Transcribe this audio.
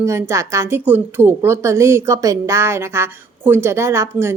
เงินจากการที่คุณถูกลอตเตอรี่ก็เป็นได้นะคะ คุณจะได้รับเงิน